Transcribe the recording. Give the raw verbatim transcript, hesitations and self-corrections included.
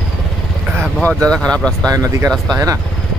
बहुत ज़्यादा ख़राब रास्ता है, नदी का रास्ता है ना।